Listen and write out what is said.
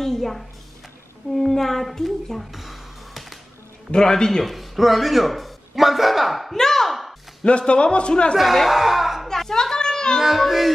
Natilla. Ronaldinho. Ronaldinho. ¡Manzana! ¡No! Nos tomamos unas ¡Se va a acabar la...